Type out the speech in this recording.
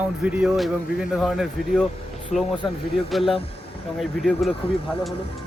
Video এবং বিভিন্ন ধরনের video, slow motion video করলাম এবং এই ভিডিওগুলো খুবই ভালো হলো।